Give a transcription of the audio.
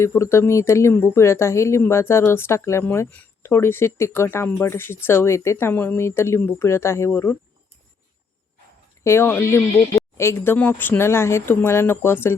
पुरतं मी इथं लिंबू पिळत आहे. लिंबाचा रस टाकल्यामुळे थोडीशी तिखट आंबट अशी चव येते, त्यामुळे मी इथं लिंबू पिळत आहे वरून. हे लिंबू एकदम ऑप्शनल आहे, तुम्हाला नको असेल.